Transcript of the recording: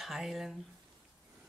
Teilen.